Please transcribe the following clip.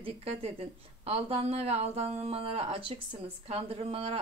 Dikkat edin. Aldanma ve aldanılmalara açıksınız. Kandırılmalara